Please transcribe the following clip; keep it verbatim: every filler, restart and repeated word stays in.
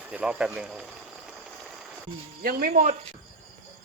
เดี๋ยวรอแป๊บนึงครับผม ยังไม่หมด